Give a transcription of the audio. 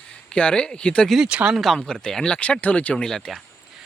की अरे, ही तर किती छान काम करते, आणि लक्षात ठेवलं चिमणीला त्या.